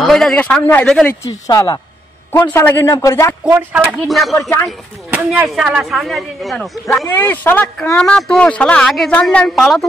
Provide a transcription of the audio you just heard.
কই আজকে সামনে আয়, দেখে নিচ্ছিস শালা। কোন শালা কিডন্যাপ করে যা, কোন শালা কিডন্যাপ করে চাই, সামনে আয় শালা, সামনে আয় কেন? এই শালা কানা তো, শালা আগে জানলে আমি পালাতো।